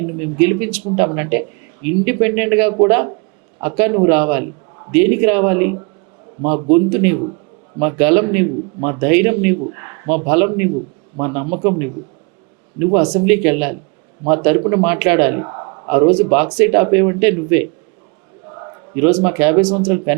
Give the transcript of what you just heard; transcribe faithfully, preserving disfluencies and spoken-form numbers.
నిన్ను మేము గెలిపించుకుంటామని అంటే ఇండిపెండెంట్గా కూడా అక్క నువ్వు రావాలి. దేనికి రావాలి? మా గొంతు నీవు, మా గలం నీవు, మా ధైర్యం నీవు, మా బలం నీవు, మా నమ్మకం నువ్వు. నువ్వు అసెంబ్లీకి వెళ్ళాలి, మా తరపున మాట్లాడాలి. ఆ రోజు బాక్సైట్ ఆపేవంటే నువ్వే. ఈరోజు మాకు యాభై సంవత్సరాలు పెన్షన్.